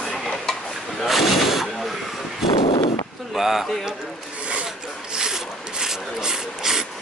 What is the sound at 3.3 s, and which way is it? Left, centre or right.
Speech, centre.